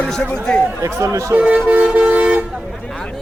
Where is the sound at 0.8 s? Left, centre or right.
Right.